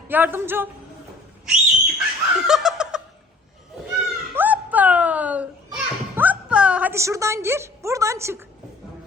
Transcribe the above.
Yardımcı ol. Hoppa. Hoppa. Hadi şuradan gir. Buradan çık.